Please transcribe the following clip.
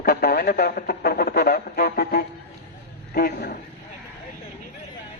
एका धावेने धावसंख्येत भर पडतो. धावसंख्या होती ती 30.